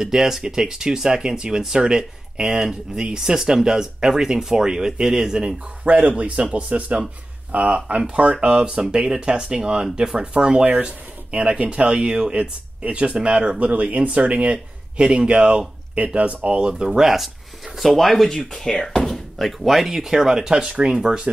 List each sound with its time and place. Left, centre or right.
0.0 s speech: centre
5.9 s speech: right
8.4 s speech: right
8.8 s speech: centre
13.6 s speech: right
16.8 s speech: centre
19.0 s speech: centre